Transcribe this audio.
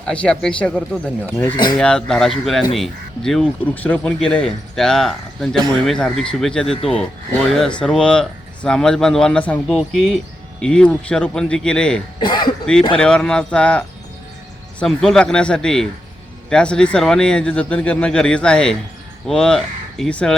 अशी अपेक्षा करतो. धन्यवाद. महेश भैया धाराशिवकर यांनी जे वृक्षारोपण केले त्या त्यांच्या मोहिमेस हार्दिक शुभेच्छा देतो व या सर्व समाज बांधवांना सांगतो की ही वृक्षारोपण जे केले ते पर्यावरणाचा समतोल राखण्यासाठी, त्यासाठी सर्वांनी याचे जतन करणं गरजेचं आहे व ही सगळ्या.